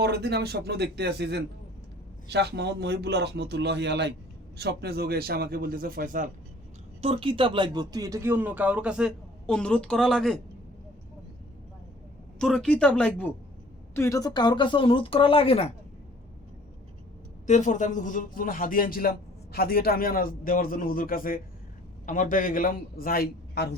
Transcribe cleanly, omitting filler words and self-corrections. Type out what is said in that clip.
পরের দিন আমি স্বপ্ন দেখতে আসি যে শাহ মোহাম্মদ মহিবুল্লাহ রহমতুল্লাহ আলাই স্বপ্নে যোগে এসে আমাকে বলতেছে, ফয়সাল তোর কিতাব লাগবে, তুই এটা কি অন্য কারোর কাছে অনুরোধ করা লাগে? তোর কিতাব লাগবো, তুই এটা তো কারোর কাছে অনুরোধ করা লাগে না। এরপর তো আমি হুজুর জন্য হাদিয়া আনছিলাম, হাদিয়াটা আমি আনা দেওয়ার জন্য হুজুর কাছে আমার ব্যাগে গেলাম, যাই আর।